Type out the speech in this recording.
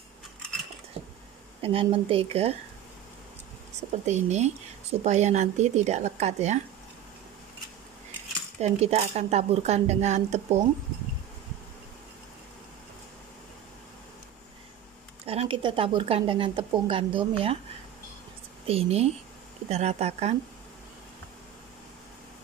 Dengan mentega seperti ini supaya nanti tidak lekat ya. Dan kita akan taburkan dengan tepung. Sekarang kita taburkan dengan tepung gandum ya. Seperti ini, kita ratakan.